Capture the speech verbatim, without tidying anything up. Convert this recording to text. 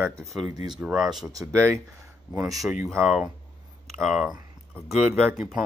Back to Philly D's Garage. So today I'm gonna show you how uh, a good vacuum pump.